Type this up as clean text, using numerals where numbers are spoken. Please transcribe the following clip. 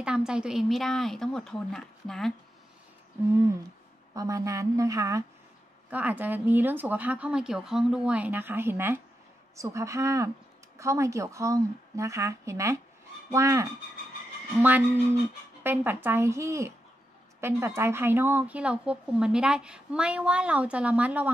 ตามใจตัวเองไม่ได้ต้องอดทนอะนะ ประมาณนั้นนะคะ ก็อาจจะมีเรื่องสุขภาพเข้ามาเกี่ยวข้องด้วยนะคะ เห็นไหม สุขภาพเข้ามาเกี่ยวข้องนะคะ เห็นไหม ว่า มันเป็นปัจจัยที่ เป็นปัจจัยภายนอกที่เราควบคุมมันไม่ได้ ไม่ว่าเราจะระมัดระวัง